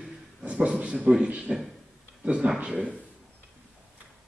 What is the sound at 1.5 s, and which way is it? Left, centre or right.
A man's voice, centre.